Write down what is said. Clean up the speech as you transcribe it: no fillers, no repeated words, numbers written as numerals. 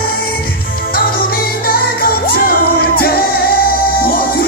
어둠이 날 덮쳐올 때.